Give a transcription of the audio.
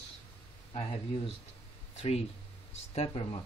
I have used 3 stepper motors.